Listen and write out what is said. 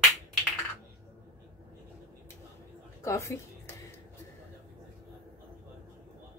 Coffee.